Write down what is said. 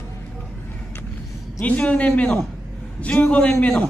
20年目の15年目の。